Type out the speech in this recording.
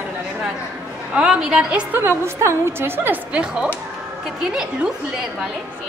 La verdad. Ah, mirad, esto me gusta mucho. Es un espejo que tiene luz LED, ¿vale? Sí.